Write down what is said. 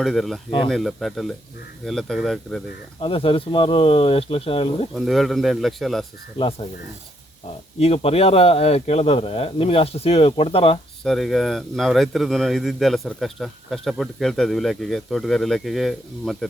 ನೋಡಿದಿರಲ್ಲ, ಏನಿಲ್ಲ, ಪ್ಲಾಟಲ್ಲಿ ಎಲ್ಲ ತೆಗೆದಾಕಿರೋದು ಈಗ. ಅದೇ ಸರಿ, ಸುಮಾರು ಎಷ್ಟು ಲಕ್ಷ ಹೇಳಿದ್ರಿ? ಒಂದು 7ರಿಂದ 8 ಲಕ್ಷ loss sir. Loss ಆಗಿದೆ. ಈಗ ಪರಿಹಾರ ಕೇಳೋದಾದ್ರೆ ನಿಮಗೆ ಅಷ್ಟು ಕೊಡ್ತಾರಾ? ಸರ್, ಈಗ ನಾವು ರೈತರದ್ದು ಇದಿದ್ದಲ್ಲ ಸರ್, ಕಷ್ಟಪಟ್ಟು ಕೇಳ್ತಾ ಇದ್ವಿ ಇಲಾಖೆಗೆ, ತೋಟಗಾರ ಇಲಾಖೆಗೆ ಮತ್ತು.